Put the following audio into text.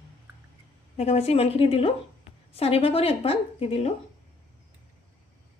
দেখা পাইছে, ইমানখিনি দিলোঁ, চাৰি ভাগৰ এক ভাগ দি দিলোঁ।